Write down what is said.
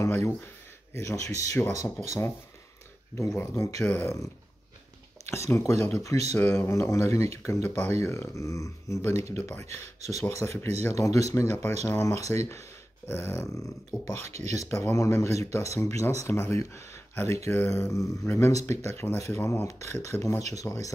Le maillot et j'en suis sûr à 100%. Donc voilà, donc sinon quoi dire de plus? On a vu une équipe quand même de Paris, une bonne équipe de Paris. Ce soir, ça fait plaisir. Dans 2 semaines, il y a Paris Saint-Germain-Marseille au Parc. J'espère vraiment le même résultat, 5 buts 1, ce serait merveilleux. Avec le même spectacle. On a fait vraiment un très très bon match ce soir et ça.